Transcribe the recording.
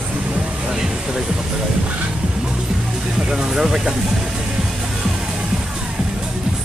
Io papagaio. Ma non me lo.